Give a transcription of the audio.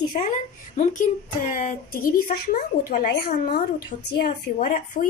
فعلا ممكن تجيبي فحمه وتولعيها على النار وتحطيها في ورق فويل.